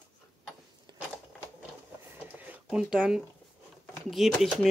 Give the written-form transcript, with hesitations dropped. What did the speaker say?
Und dann gebe ich mir